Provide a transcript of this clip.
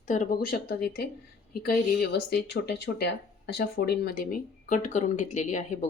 तर बघू शकता, तिथे ही कैरी व्यवस्थित छोट्या छोट्या अशा फोडींमध्ये मी कट करून घेतलेली आहे. बघू.